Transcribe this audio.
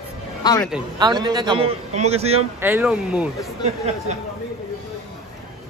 Ábrete, ábrete, ¿Cómo que se llama? Elon Musk.